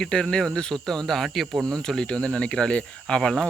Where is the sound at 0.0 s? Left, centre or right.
Centre.